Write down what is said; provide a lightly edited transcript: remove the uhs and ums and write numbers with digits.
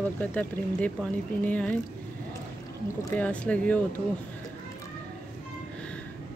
वक्त है, परिंदे पानी पीने आए, उनको प्यास लगी हो तो।